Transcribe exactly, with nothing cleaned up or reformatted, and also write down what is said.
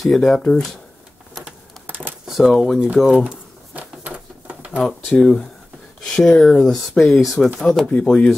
T adapters. So when you go out to share the space with other people using